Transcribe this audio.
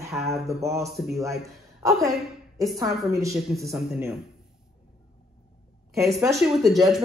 Have the balls to be like, okay, it's time for me to shift into something new. Okay, especially with the Judgment.